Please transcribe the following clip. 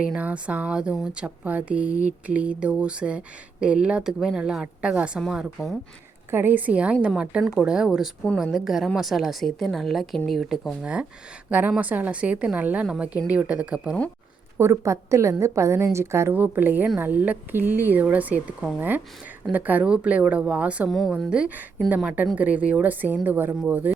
அப்படின்னா சாதம், சப்பாத்தி, இட்லி, தோசை இது எல்லாத்துக்குமே நல்லா அட்டகாசமாக இருக்கும். கடைசியாக இந்த மட்டன் கூட ஒரு ஸ்பூன் வந்து கரம் மசாலா சேர்த்து நல்லா கிண்டி விட்டுக்கோங்க. கரம் மசாலா சேர்த்து நல்லா நம்ம கிண்டி விட்டதுக்கப்புறம் ஒரு 10லேருந்து 15 கருவேப்பிலையை நல்லா கிள்ளி இதோட சேர்த்துக்கோங்க. அந்த கருவேப்பிலையோட வாசமும் வந்து இந்த மட்டன் கிரேவியோடு சேர்ந்து வரும்போது.